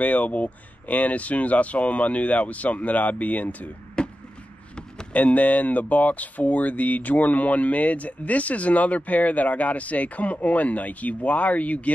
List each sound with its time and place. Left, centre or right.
0.0 s speech: left
4.0 s a sound: left
5.1 s speech: left